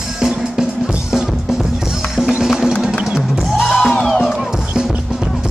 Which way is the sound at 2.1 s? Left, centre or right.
Centre.